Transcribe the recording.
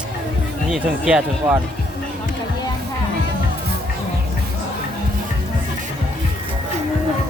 นี่ถึงแก่ถึงอ่อน ผักกระแยงค่ะ